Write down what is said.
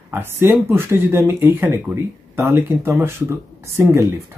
আর same পুশটা যদি আমি এইখানে করি তাহলে কিন্তু আমার শুধু সিঙ্গেল লিফট।